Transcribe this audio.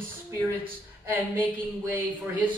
Spirits and making way for his